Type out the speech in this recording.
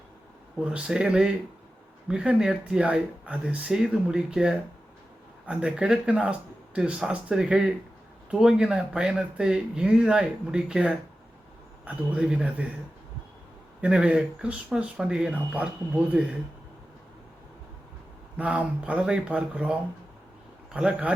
ஒரு செயலை மிக நேர்த்தியாய் அது செய்து முடிக்க, அந்த கிழக்கு நாட்டு சாஸ்திரிகள் துவங்கின பயணத்தை இனிதாய் முடிக்க அது உதவினது. எனவே கிறிஸ்துமஸ் பண்டிகையை நாம் பார்க்கும்போது நாம் பலரை பார்க்கிறோம், பல.